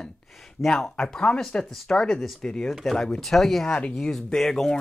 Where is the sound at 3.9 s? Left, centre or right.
Centre.